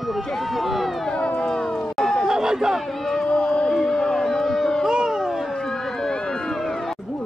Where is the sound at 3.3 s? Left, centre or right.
Left.